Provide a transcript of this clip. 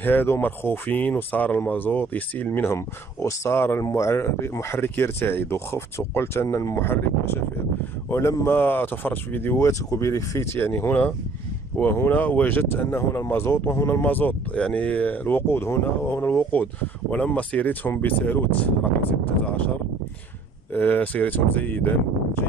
هادو مرخوفين وصار المازوت يسيل منهم وصار المحرك يرتعد، وخفت وقلت أن المحرك مشى فيها. ولما تفرجت في فيديوهاتك وفيريفيت يعني هنا وهنا، وجدت أن هنا المازوت وهنا المازوت، يعني الوقود هنا وهنا الوقود. ولما سيرتهم بساروت رقم 16، سيرتهم جيدا.